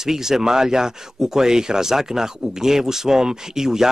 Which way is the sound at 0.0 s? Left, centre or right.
Centre.